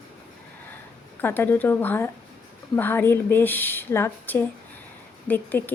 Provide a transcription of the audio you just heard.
কাঁথা দুটো ভারী বেশ লাগছে দেখতে।